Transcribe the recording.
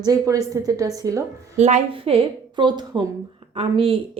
যেই পরিস্থিতিটা ছিল লাইফে প্রথম আমি।